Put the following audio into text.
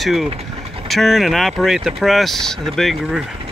To turn and operate the press, the big